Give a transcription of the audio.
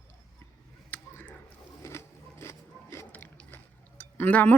Да,